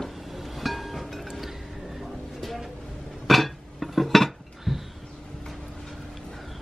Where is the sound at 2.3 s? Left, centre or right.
Centre.